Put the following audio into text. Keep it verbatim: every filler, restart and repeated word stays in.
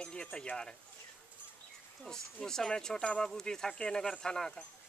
के लिए तैयार है। उस उस समय छोटा बाबू भी था के नगर थाना का।